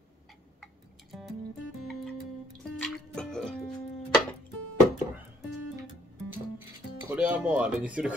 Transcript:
これはもうあれにする。